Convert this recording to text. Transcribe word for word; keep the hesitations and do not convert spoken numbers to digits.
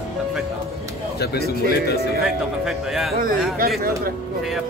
Perfecto. Chapen sus muletas. Perfecto, perfecto, ya. Puedo dedicarme a otras cosas. Sí, ya.